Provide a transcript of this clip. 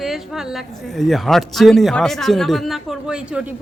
বেশ ভালো লাগছে। এই যে হাঁটছেন, এই হাসছেন, রান্না বান্না করবো এই চটি।